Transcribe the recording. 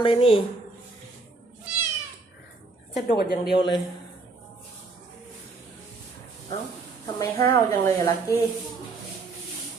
เลยนี่ จะโดดอย่างเดียวเลย เอ้าทำไมห้าวจังเลยอะลักกี้